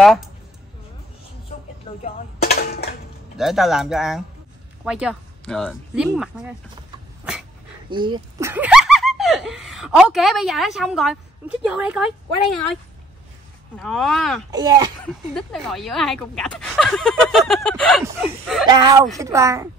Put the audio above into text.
Để ta làm cho ăn. Quay chưa? Rồi. Liếm mặt nó coi. Gì? Ok, bây giờ nó xong rồi. Chích vô đây coi, qua đây ngồi. Đó. Yeah. Đít nó ngồi giữa hai cục gạch. Đâu, xích qua.